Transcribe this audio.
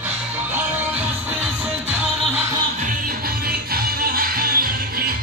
(no speech)